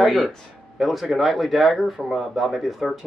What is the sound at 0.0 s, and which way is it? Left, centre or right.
Speech, centre.